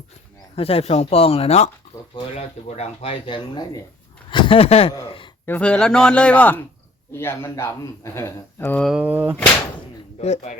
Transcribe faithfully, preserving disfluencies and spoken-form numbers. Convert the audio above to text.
เขาใส่สองปองแหละเนาะ เผลอๆเราจะบ่ดังไฟแสนมันได้นี่ เดี๋ยวเพิ่นแล้วนอนเลยบ่ อย่ามันดำ เออ อืมโดนไป.